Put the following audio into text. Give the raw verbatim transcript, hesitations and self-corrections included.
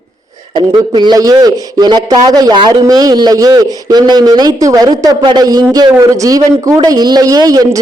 அன்பு பிள்ளையே, எனக்காக யாருமே இல்லையே, என்னை நினைத்து வருத்தப்பட இங்கே ஒரு ஜீவன் கூட இல்லையே என்று.